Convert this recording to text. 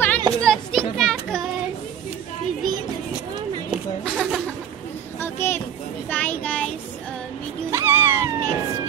Bursting crackers. Okay, bye guys. Meet you in the next.